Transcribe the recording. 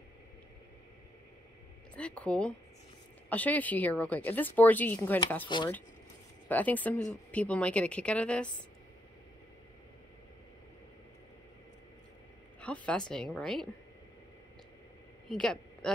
Isn't that cool? I'll show you a few here real quick. If this bores you, you can go ahead and fast forward. But I think some people might get a kick out of this. How fascinating, right? You got